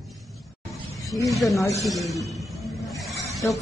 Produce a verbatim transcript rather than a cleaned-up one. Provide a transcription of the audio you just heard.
She is the noisy lady.